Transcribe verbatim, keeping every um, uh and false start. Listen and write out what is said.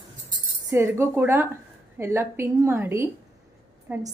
ಸೆರಗು ಕೂಡ ಎಲ್ಲ ಪಿನ್ ಮಾಡಿ.